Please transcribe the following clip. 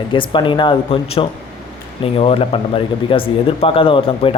Guess பண்ணிங்கன்னா அது கொஞ்சம் நீங்கள் ஓவர்லேப் பண்ணுற மாதிரி இருக்குது. Because எதிர்பார்க்காத ஒருத்தவங்க போய்ட்டு.